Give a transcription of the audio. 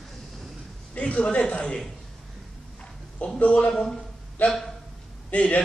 นี่คือประเทศไทยเอง ผมดูแล้วผมแล้ว นี่เดี๋ยว